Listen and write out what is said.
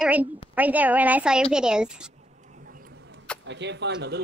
Right there when I saw your videos. I can't find the little.